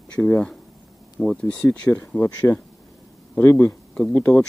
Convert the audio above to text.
Червя. Вот висит червь вообще. Рыбы как будто вообще.